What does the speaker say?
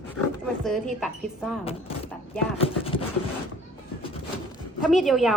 มาซื้อที่ตัดพิซซ่ามาตัดยาก ถ้ามีดยาวๆ